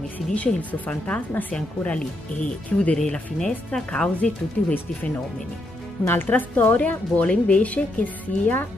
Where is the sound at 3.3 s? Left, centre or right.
Centre.